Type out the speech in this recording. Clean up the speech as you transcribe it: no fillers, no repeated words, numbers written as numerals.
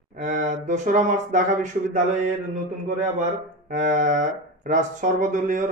2রা March Dhaka বিশ্ববিদ্যালয়ের নতুন করে আবার সর্বদলীয়।